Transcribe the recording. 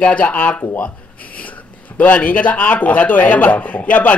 该叫阿国啊，对啊，你应该叫阿国才对，要不然。